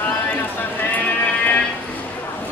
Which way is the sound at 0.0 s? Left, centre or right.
Left.